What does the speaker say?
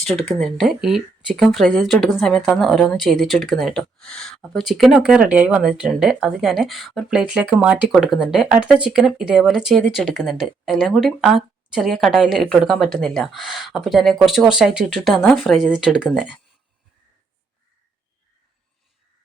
എടുക്കുന്നുണ്ട്. ഈ chicken fry ചെയ്തിട്ടെടുക്കുന്ന സമയത്താണ് ഓരോന്നും ചെയ്തിട്ടെടുക്കുന്നത് കേട്ടോ. അപ്പോൾ ചിക്കനൊക്കെ റെഡിയായി വന്നിട്ടുണ്ട്. അത് ഞാൻ ഒരു പ്ലേറ്റിലേക്ക് മാറ്റി കൊടുക്കുന്നുണ്ട്. അടുത്ത ചിക്കനും ഇതേപോലെ ചെയ്തിട്ടെടുക്കുന്നുണ്ട്. എല്ലാം കൂടി ആ ചെറിയ കടായിൽ ഇട്ട് കൊടുക്കാൻ പറ്റുന്നില്ല. അപ്പോൾ ഞാൻ കുറച്ച് കുറച്ചായിട്ട് ഇട്ടിട്ടാണ് ഫ്രൈ ചെയ്തിട്ടെടുക്കുന്നത്.